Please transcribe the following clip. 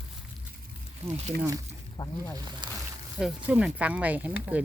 นี่พี่น้อง ฝังไว้ เออซุ่มนั่นฝังไว้ให้มันเกิด